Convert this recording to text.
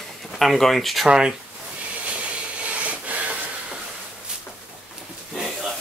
I'm going to try.